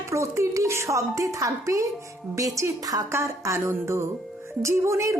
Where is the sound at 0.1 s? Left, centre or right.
Right.